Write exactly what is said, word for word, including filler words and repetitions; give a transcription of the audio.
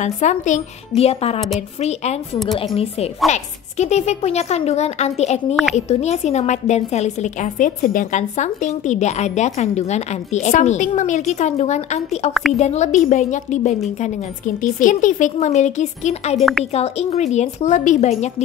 Somethinc, dia paraben free and fungal acne safe. Next, Skintific punya kandungan anti acne yaitu niacinamide dan salicylic acid, sedangkan Somethinc tidak ada kandungan anti acne. Somethinc memiliki kandungan antioksidan lebih banyak dibandingkan dengan Skintific. Skintific memiliki skin identical ingredients lebih banyak.